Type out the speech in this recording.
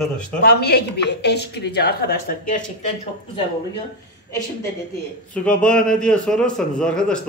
Arkadaşlar. Bamya gibi eşkilici arkadaşlar. Gerçekten çok güzel oluyor. Eşim de dedi. Su kabağı ne diye sorarsanız arkadaşlar.